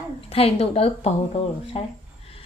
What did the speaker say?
Thaij ntuj dawb paug rau saib.